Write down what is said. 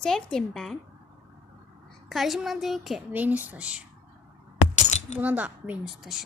Sevdim ben. Kardeşim bana diyor ki Venüs taşı. Buna da Venüs taşı.